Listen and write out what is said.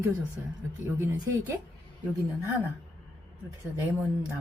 옮겨줬어요. 이렇게 여기는 3개, 여기는 하나. 이렇게 해서 레몬.